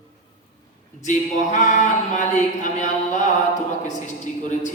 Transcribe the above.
যে মহান মালিক আমি আল্লাহ তোমাকে সৃষ্টি করেছি।